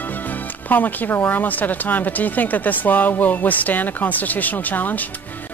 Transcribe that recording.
Paul McKeever, we're almost out of time, but do you think that this law will withstand a constitutional challenge?